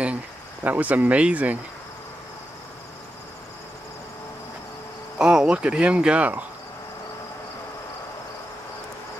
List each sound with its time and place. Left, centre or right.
0.7 s speech: right
5.2 s speech: centre